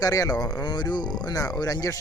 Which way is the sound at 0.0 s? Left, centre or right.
Left.